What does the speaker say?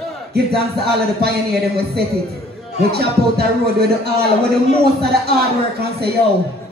Give thanks to all of the pioneer them we set it. We chop out the road with the most of the hard work and say, yo,